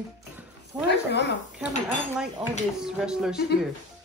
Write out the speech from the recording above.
Why is Cameron, I don't like all these wrestlers here.